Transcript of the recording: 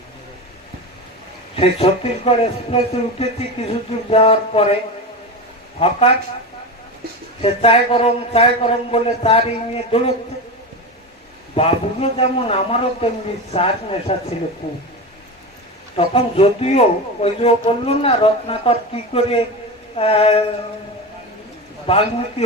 সেই ছত্তিশগড় এক্সপ্রেসে উঠেছি, কিছু দূর যাওয়ার পরে হঠাৎ সে চায় গরম চায় গরম বলে চারই নিয়ে দৌড়চ্ছে। বাবুরও যেমন আমারও তেমনি চার নেশা ছিল খুব। তখন যদিও ওই যে বললো না রত্নাকর কি করে বাল্মীকি।